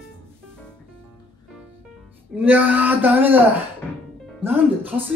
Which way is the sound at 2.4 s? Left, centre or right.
Centre.